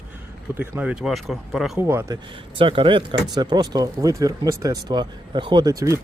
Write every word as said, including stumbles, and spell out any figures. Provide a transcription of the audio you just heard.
Тут їх навіть важко порахувати. Ця каретка — це просто витвір мистецтва. Ходить від